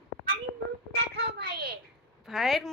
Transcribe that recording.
আরে মুখ দেখাও ভাইয়ের। ভাইয়ের।